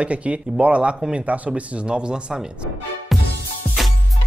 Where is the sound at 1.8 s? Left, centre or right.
Right.